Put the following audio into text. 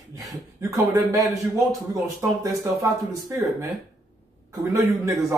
You come with that madness you want to, we're going to stomp that stuff out through the spirit, man. Because we know you niggas